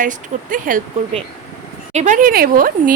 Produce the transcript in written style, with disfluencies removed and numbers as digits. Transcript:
করতে হেল্প করবে। এবারে নেব।